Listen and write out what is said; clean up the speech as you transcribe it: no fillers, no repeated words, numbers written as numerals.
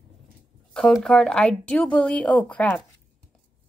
Code card, I do believe, oh crap.